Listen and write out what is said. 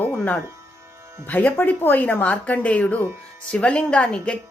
ఉన్నాడు. భయపడిపోయిన మార్కండేయుడు శివలింగాన్ని